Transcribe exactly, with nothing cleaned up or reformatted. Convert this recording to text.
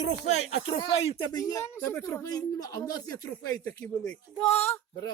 Трофей, а трофеї в тебе є? В тебе трофеїв нема, а в нас є трофеї такі великі. Да. Беремо.